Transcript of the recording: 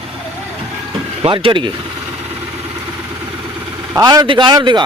മറിച്ചടിക്ക്. ആളെടുത്തിക്ക, ആളെടുത്തിക്ക.